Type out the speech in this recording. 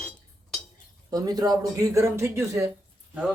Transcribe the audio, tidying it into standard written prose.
તો મિત્રો, આપણું ઘી ગરમ થઈ ગયું છે. હવે.